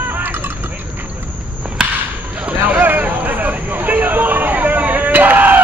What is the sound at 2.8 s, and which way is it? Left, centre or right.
Hubbub, right.